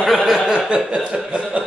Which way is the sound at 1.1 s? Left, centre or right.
Right.